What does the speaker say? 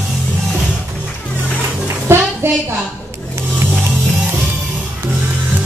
Τα 10.